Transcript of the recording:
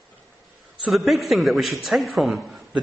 So the big thing that we should take from the